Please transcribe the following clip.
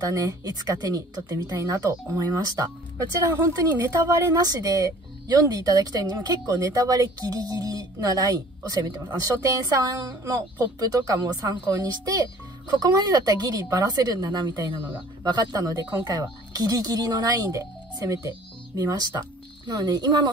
たね、いつか手に取ってみたいなと思いました。こちら本当にネタバレなしで読んでいただきたいんで、結構ネタバレギリギリなラインを攻めてます。書店さんのポップとかも参考にして、ここまでだったらギリバラせるんだなみたいなのが分かったので、今回はギリギリのラインで攻めてみました。なので、今の